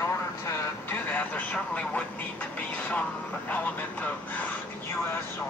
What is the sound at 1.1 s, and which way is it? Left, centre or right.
Speech, centre.